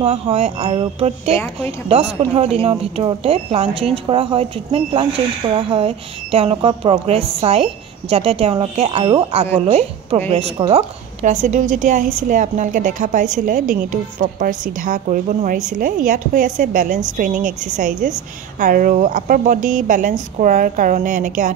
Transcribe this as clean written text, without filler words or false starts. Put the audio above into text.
হয় আৰু প্ৰত্যেক 10-15 দিনৰ ভিতৰতে প্লান চেঞ্জ কৰা হয়, treatment plan change কৰা হয়, তেওঁলোকৰ প্ৰগ্ৰেছ চাই, যাতে তেওঁলোকে আৰু আগলৈ প্ৰগ্ৰেছ কৰক। ৰাছিদুল যেতিয়া আহিছিলে, আপোনালোকে দেখা পাইছিলে ডিঙিটো প্ৰপাৰ চিধা কৰিব নোৱাৰিছিলে। ইয়াত হৈ আছে বেলেঞ্চ ট্ৰেইনিং এক্সাৰচাইজেছ আৰু upper body balance কৰাৰ কাৰণে এনেকৈ।